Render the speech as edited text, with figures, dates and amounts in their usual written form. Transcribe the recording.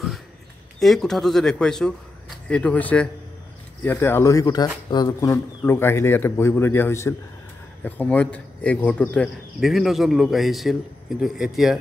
এই কোঠাটো যে দেখুৱাইছোঁ, এইটো হৈছে ইয়াতে আলহী কোঠা। কোনো লোক আহিলে ইয়াতে বহিবলৈ দিয়া হৈছিল। এসময়ত এই ঘৰটোতে বিভিন্নজন লোক আহিছিল, কিন্তু এতিয়া।